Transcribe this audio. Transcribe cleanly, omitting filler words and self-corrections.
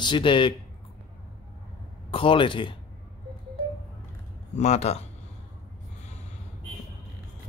See the quality matter.